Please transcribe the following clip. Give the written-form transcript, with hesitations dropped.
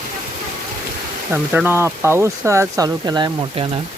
तर मित्रांनो, पाऊस आज चालू केला आहे मोठ्यानं.